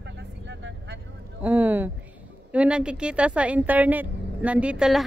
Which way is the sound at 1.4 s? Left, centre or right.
Centre.